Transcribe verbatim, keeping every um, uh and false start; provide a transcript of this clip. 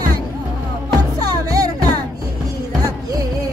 Año por saber la vida.